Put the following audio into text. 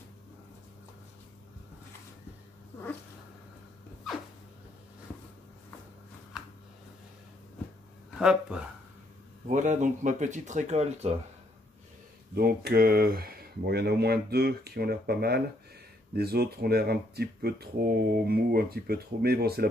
Hop. Voilà donc ma petite récolte. Donc, bon, il y en a au moins deux qui ont l'air pas mal. Les autres ont l'air un petit peu trop mous, un petit peu trop... Mais bon, c'est la